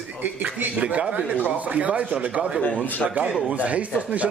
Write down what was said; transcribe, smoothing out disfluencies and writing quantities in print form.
לגבי אונז, גיי ווייטער, לגבי אונז הייסט דאס נישט.